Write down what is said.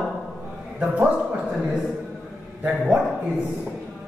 The first question is that what is